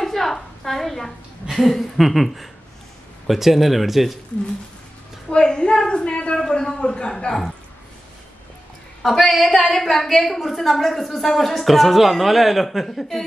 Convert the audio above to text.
സാരമില്ല. കൊച്ചു തന്നെയല്ലേ മേടിച്ചു വെച്ചു. ഓ, എല്ലാവർക്കും സ്നേഹത്തോടെ കൊടുക്കാൻ കൊടുക്കാം കേട്ടോ. അപ്പൊ ഏതായാലും പ്ലം കേക്ക് മുറിച്ച് നമ്മള് ക്രിസ്മസ് ആഘോഷം ക്രിസ്മസ് വന്ന പോലെ ആയല്ലോ.